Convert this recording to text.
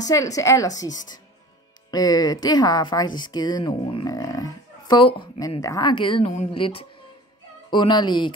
Selv til allersidst. Det har faktisk givet nogle få, men der har givet nogle lidt underlige.